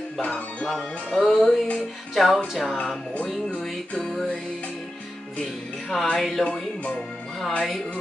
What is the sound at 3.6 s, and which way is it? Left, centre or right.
Speech, centre.